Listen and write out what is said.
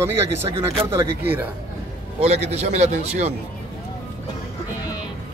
Amiga que saque una carta la que quiera. O la que te llame la atención.